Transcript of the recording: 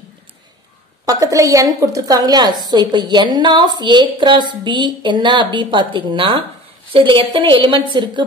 பக்கத்துல n கொடுத்துருக்காங்க இல்லையா? ஸோ இப்போ n of A cross B என்ன அப்படி பாத்தீங்கன்னா, ஸோ இதுல எத்தனை எலிமெண்ட்ஸ் இருக்கு?